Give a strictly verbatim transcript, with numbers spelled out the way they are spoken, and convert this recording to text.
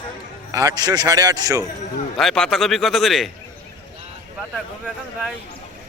আটশো, সাড়ে আটশো। ভাই, পাতাকপি কত করে? পাতাকপি এখন ভাই।